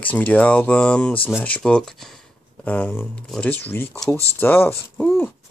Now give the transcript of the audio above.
Media album, Smashbook. What is really cool stuff. Ooh.